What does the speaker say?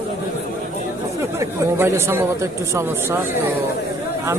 মোবাইলে সম্ভবত একটু সমস্যা, তো আমি।